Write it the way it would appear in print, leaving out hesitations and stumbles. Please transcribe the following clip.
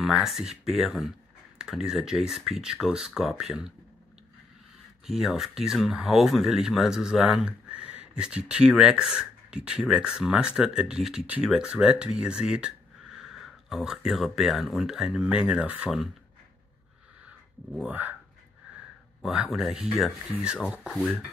Massig Beeren von dieser Jay's Peach Go Scorpion. Hier auf diesem Haufen, will ich mal so sagen, ist die T-Rex Mustard, nicht die T-Rex Red, wie ihr seht. Auch irre Beeren und eine Menge davon. Wow. Wow. Oder hier, die ist auch cool.